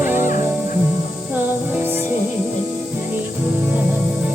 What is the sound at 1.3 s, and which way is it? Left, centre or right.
Music, right.